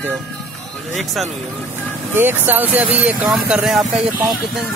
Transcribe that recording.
हो? मुझे एक साल हुई। एक साल से अभी ये काम कर रहे हैं। आपका ये पाँव कितने?